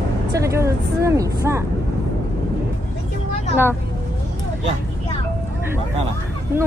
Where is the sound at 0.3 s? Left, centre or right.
Centre.